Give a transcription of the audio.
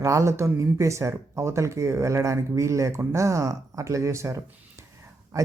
రాళ్ళతో నింపేశారు. అవతలకి వెళ్ళడానికి వీలు లేకుండా అట్లా చేశారు.